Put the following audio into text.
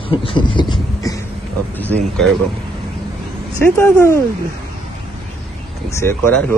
Ó, pisei no carvão. Você tá doido? Tem que ser corajoso.